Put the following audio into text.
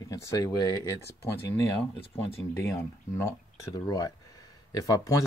You can see where it's pointing now, it's pointing down, not to the right. If I pointed